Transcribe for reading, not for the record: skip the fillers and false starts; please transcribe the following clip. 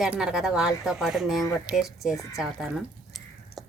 అంటున్నారు కదా, వాళ్ళతో పాటు నేను కూడా టేస్ట్ చేసి చెబుతాను.